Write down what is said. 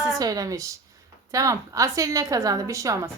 Söylemiş. Tamam. Aselina kazandı. Bir şey olmaz.